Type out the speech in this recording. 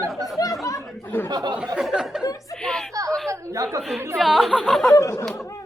야, 아까 그 음료수. 야.